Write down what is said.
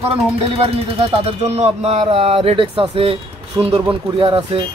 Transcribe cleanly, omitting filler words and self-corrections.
কারণ home delivery নিতে চায় তাদের জন্য আপনার রেডেক্স আছে, সুন্দরবন কুরিয়ার আছে।